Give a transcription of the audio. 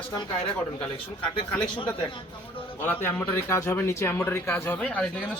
আসলাম Kiara cotton collection. কাটের কালেকশনটা দেখ, গলাতে এমব্রয়ডারি কাজ হবে, নিচে এমব্রয়ডারি কাজ হবে। আর এগুলো কিন্তু।